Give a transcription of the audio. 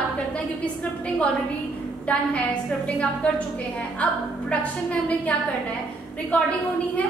करते हैं क्योंकि scripting already done है, स्क्रिप्टिंग आप कर चुके हैं। अब प्रोडक्शन में हमने क्या करना है, रिकॉर्डिंग होनी है।